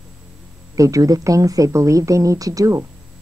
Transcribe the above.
They do the things they believe they need to do.